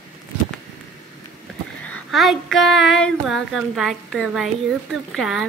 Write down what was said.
Hi guys, welcome back to my YouTube channel.